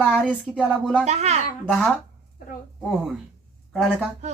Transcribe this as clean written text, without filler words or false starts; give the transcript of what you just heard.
RS किती आला बोला? 10. 10 ओहम. कळालं का?